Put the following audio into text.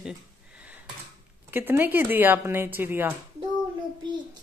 कितने की दी आपने चिड़िया? 2 रुपये की।